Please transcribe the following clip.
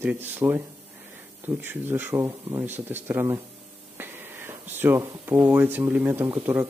Третий слой. Тут чуть зашел, ну и с этой стороны. Все, по этим элементам, которые